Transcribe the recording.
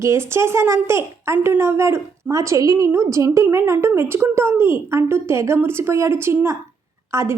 Guess చేశానంతే అంటూ నవ్వాడు. మా చెల్లి నిన్ను జెంటిల్మెన్ అంటూ మెచ్చుకుంటోంది అంటూ తెగ మురిసిపోయాడు చిన్న. అది.